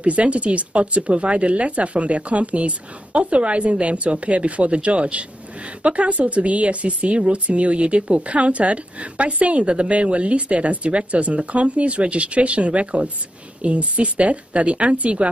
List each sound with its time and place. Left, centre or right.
0.0 s speech: right